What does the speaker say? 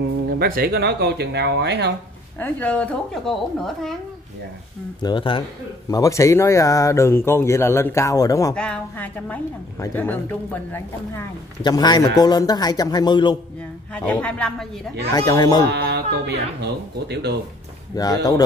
Bác sĩ có nói cô chừng nào ấy không? Đưa thuốc cho cô uống nửa tháng. Dạ. Nửa tháng. Mà bác sĩ nói đường cô vậy là lên cao rồi đúng không? Cao 200 mấy lần. 200 mấy. Đường trung bình là 120. 120 mà cô lên tới 220 luôn. Dạ, 225 hay gì đó. 220. Cô bị ảnh hưởng của tiểu đường. Dạ, tiểu đường.